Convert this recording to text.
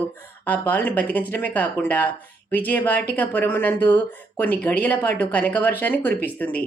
ఆ బాలుని బతికించడమే కాకుండా విజయవాటిక పురమునందు కొన్ని గడియల పాటు కనక వర్షాన్ని కురిపిస్తుంది.